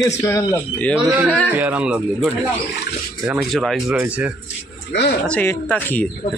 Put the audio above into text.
Everything fair and lovely, good. এখানে কিছু rice রয়েছে। আচ্ছা, এটা কি?